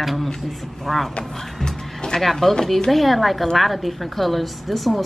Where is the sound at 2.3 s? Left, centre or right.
Centre.